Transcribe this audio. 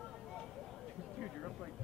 Dude, you're up like.